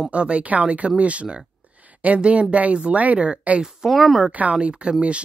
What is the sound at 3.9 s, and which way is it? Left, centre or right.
Speech, centre.